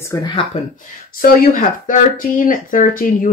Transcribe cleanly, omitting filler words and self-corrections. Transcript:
Going to happen. So you have 13, 13.